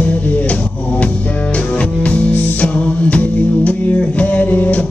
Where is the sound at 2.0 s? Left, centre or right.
Left.